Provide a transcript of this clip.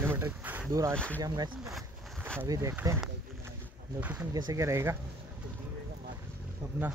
Kilometre दूर आ चुके हम गाइस। अभी देखते हैं लोकेशन कैसे क्या रहेगा अपना।